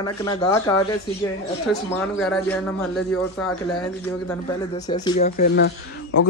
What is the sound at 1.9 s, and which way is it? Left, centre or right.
Speech, centre.